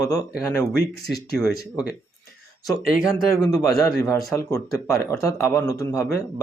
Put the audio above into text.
মতো এখানে উইক সৃষ্টি হয়েছে। ওকে, সো এইখান থেকে কিন্তু বাজার রিভার্সাল করতে পারে, অর্থাৎ আবার নতুনভাবে।